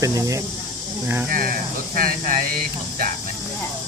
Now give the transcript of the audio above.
เป็นอย่างนี้ นะฮะ รสชาติคล้ายๆขนมจากไหม